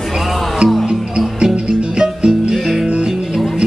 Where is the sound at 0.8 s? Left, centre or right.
Right.